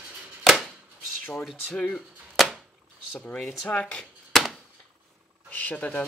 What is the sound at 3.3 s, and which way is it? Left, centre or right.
Speech, centre.